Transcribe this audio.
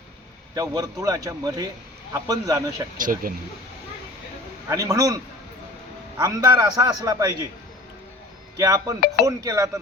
त्या वर्तुळाच्या मध्ये आपण जाणं शक्य नाही. शक्य नाही. आणि म्हणून आमदार असा असला पाहिजे की आपण फोन केला तर.